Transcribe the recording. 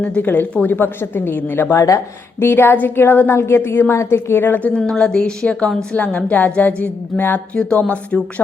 പ്രതിനിധികളിൽ ഭൂരിപക്ഷത്തിന്റെയും നിലപാട്. ഡി രാജയ്ക്ക് ഇളവ് നൽകിയ തീരുമാനത്തെ കേരളത്തിൽ നിന്നുള്ള ദേശീയ കൗൺസിൽ അംഗം രാജാജി മാത്യു തോമസ്.